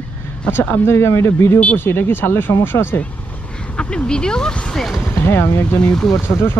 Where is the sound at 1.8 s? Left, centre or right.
Left.